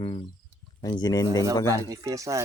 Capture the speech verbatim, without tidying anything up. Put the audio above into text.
Hmm. Ay, sinendeng pa ga. Ni Fiesa.